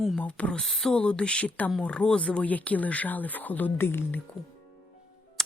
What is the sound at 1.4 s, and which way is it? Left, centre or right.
Speech, left.